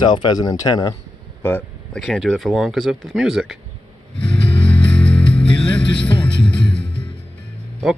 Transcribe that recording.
As an antenna, but I can't do that for long because of the music. He left his fortune to.